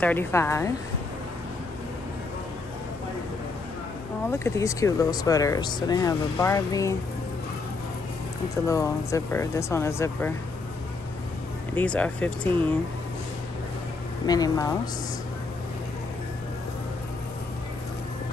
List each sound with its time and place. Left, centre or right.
0.0 s speech: centre
4.3 s speech: centre
8.6 s speech: centre
11.7 s speech: centre
14.2 s speech: centre